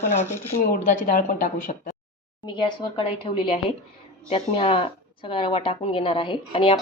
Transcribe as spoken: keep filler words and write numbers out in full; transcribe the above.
पण आवडते तर तुम्ही उडदाची डाळ पण टाकू शकता. मी गॅसवर कढाई ठेवलेली आहे, त्यात मी हा सगळा रवा टाकून घेणार आहे आणि.